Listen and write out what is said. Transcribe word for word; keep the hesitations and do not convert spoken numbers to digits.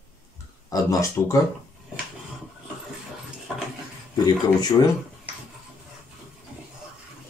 Одна штука. Перекручиваем.